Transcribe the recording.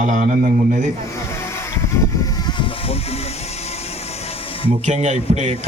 చాలా ఆనందంగా ఉన్నది. ముఖ్యంగా ఇప్పుడే.